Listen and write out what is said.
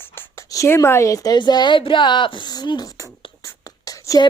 Siema, jestem zebra. Siema.